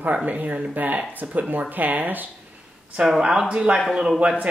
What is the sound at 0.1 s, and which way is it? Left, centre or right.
Speech, right.